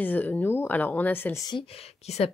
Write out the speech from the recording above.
Nous, alors on a celle-ci qui s'appelle